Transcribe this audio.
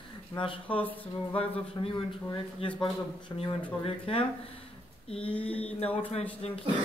Nasz host był bardzo przemiłym człowiekiem, jest bardzo przemiłym człowiekiem i nauczyłem się dzięki niemu.